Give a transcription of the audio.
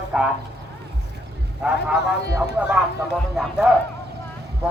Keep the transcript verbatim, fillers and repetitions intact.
การ ถามว่าสิเอาเมื่อบ้านกับบ่เป็นหยังเด้อ